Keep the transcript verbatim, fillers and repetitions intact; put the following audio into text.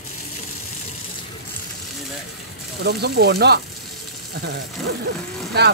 นี่แหละ อุดมสมบูรณ์เนาะ น้